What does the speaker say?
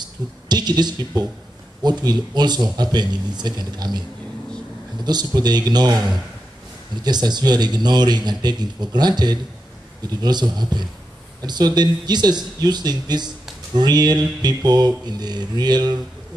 To teach these people what will also happen in his second coming. And those people, they ignore. And just as you are ignoring and taking it for granted, it will also happen. And so then Jesus using these real people in the real